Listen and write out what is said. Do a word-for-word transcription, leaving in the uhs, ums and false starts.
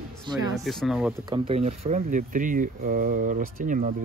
Смотри, Сейчас. Написано вот container friendly, три э, растения на.